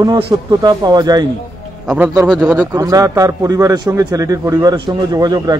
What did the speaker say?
কোনো সত্যতা পাওয়া যায়নি। আপনার তরফে যোগাযোগ আমরা তার পরিবারের সঙ্গে, ছেলেটির পরিবারের সঙ্গে যোগাযোগ রাখি।